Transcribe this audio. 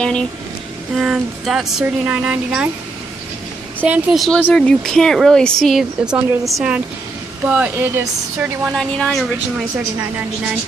And that's $39.99. Sandfish lizard, you can't really see, it's under the sand, but it is $31.99, originally $39.99.